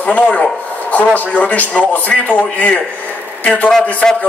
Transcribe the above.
Спиною хорошу юридичну освіту і півтора десятка.